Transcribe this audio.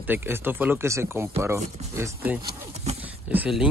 Esto fue lo que se comparó. Este es el